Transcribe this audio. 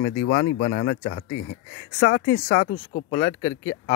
में दीवानी बनाना चाहते हैं। साथ ही साथ उसको पलट करके।